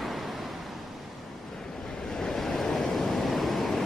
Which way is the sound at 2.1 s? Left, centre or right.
Centre.